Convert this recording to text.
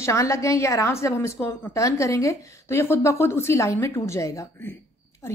निशान लग गए। ये आराम से जब हम इसको टर्न करेंगे तो ये खुद ब खुद उसी लाइन में टूट जाएगा। और।